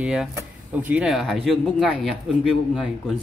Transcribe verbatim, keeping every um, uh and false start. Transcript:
Thì đồng chí này ở Hải Dương bốc ngay nhỉ, ưng kia bốc ngay. Còn.